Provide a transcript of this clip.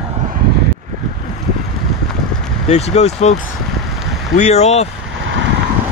There she goes, folks. We are off.